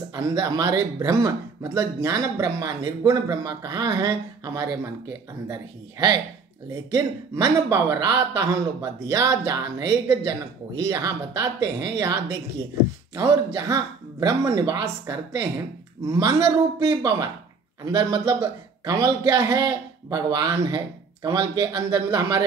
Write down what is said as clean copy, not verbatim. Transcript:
अंदर हमारे ब्रह्म मतलब ज्ञान ब्रह्मा, निर्गुण ब्रह्मा कहाँ है? हमारे मन के अंदर ही है। लेकिन मन बवरा तहन लो बदिया जानेग जन कोई, यहाँ बताते हैं, यहाँ देखिए, और जहाँ ब्रह्म निवास करते हैं मन रूपी भंवर अंदर, मतलब कमल क्या है? भगवान है। कमल के अंदर मतलब हमारे।